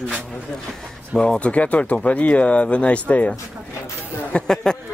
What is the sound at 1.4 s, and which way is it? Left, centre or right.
Speech, left.